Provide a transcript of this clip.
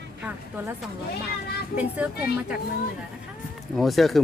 ค่ะ ตัวละ 200 บาท เป็นเสื้อคลุมมาจากเมืองเหนือนะคะ โอ้เสื้อคือ